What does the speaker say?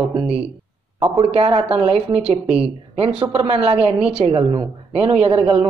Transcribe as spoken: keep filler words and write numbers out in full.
అవుతుంది. అప్పుడు క్యారా తన లైఫ్ని చెప్పి, నేను సూపర్ మ్యాన్ లాగే అన్నీ చేయగలను, నేను ఎగరగలను.